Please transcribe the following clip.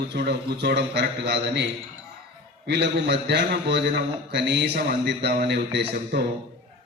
కూర్చోవడం కరెక్ట్ కాదని వీళ్ళకు మధ్యాహ్న భోజనము కనీసం అందిద్దామనే ఉద్దేశంతో.